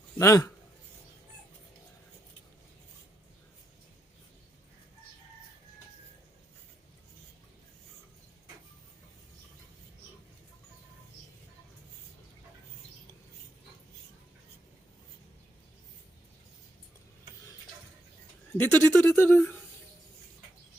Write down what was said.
Na. Dito, dito, dito, dito.